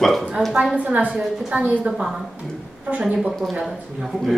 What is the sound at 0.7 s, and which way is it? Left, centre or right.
A woman's voice, right.